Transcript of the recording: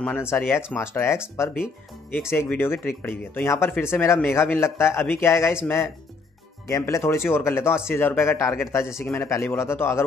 Ansari x master x पर भी एक से एक वीडियो की ट्रिक पड़ी हुई है। तो यहाँ पर फिर से मेरा मेगा विन लगता है। अभी क्या है गाइस, मैं गेम प्ले थोड़ी सी और कर लेता हूँ। 80,000 रुपये का टारगेट था जैसे कि मैंने पहले ही बोला था, तो अगर